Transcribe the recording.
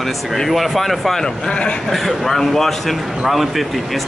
On Instagram. If you want to find him, find him. Rylan Washington, Rylan 50, Instagram.